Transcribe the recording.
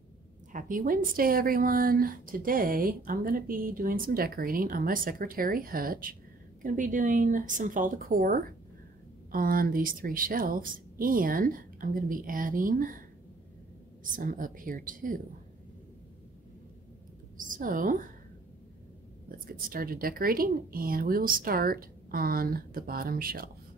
Happy Wednesday, everyone. Today I'm going to be doing some decorating on my Secretary hutch. I'm going to be doing some fall decor on these three shelves, and I'm going to be adding some up here too. So let's get started decorating, and we will start on the bottom shelf.